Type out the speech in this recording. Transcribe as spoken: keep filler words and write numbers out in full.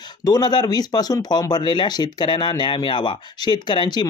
दोन हजार वीस पासून फॉर्म भरलेल्या शेतकऱ्यांना न्याय मिळावा, शेतकऱ्यांची.